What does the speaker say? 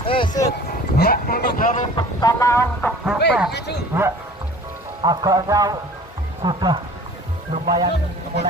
Ya, ini dari Pecanaan Kebumen. Ya, agaknya sudah lumayan mulai.